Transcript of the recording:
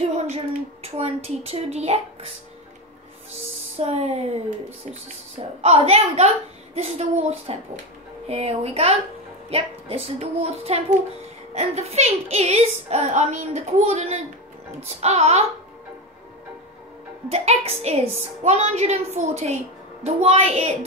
222 DX. So. Oh, there we go. This is the water temple. Here we go. Yep, this is the water temple. And the thing is, I mean, the coordinates are, the X is 140, the Y